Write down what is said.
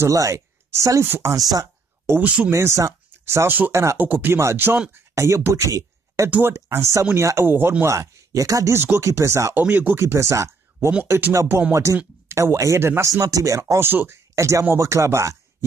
Abdullahi, Salifu Ansa, Owusu Mensa, saa so ɛna okopie ma John ɛyɛ Botwe, Edward Ansamunia ɛwɔ hɔ nom a yɛka these goalkeepers a wɔn yɛ goalkeepers a wɔn atumi abɔ mmɔden ɛwɔ ɛyɛ the national team and also ɛde ama wɔn club a.